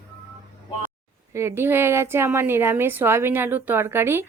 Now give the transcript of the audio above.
Ready হয়ে গেছে আমার নিরামিষ সয়াবিন আলুর তরকারি।